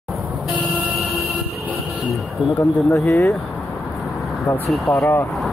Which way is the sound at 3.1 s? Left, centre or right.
Left.